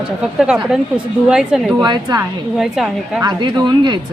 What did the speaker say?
अच्छा, फक्त कापडाने धुवायचं नाही? धुवायचं आहे. धुवायचं आहे का? आधी धुवून घ्यायचं.